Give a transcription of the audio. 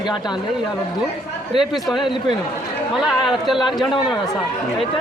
ఆటాలే ఇవాళ వద్దు, రేపిస్తామని వెళ్ళిపోయినాం. మళ్ళీ తెల్లారి జెండా వందనం కదా సార్. అయితే.